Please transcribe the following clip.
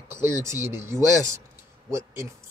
Clarity in the U.S. With